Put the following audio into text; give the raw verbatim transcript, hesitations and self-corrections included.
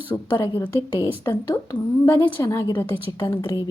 ಸೂಪರಾಗಿರುತ್ತೆ. Taste ಅಂತೂ ತುಂಬಾ ಚೆನ್ನಾಗಿರುತ್ತೆ ಚಿಕನ್ ಗ್ರೇವಿ.